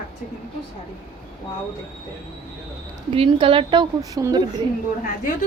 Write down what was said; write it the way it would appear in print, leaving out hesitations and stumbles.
লাগছে কিন্তু শাড়ি, ওয়াও দেখতে। গ্রিন কালারটাও খুব সুন্দর। খুব সুন্দর, হ্যাঁ, যেহেতু।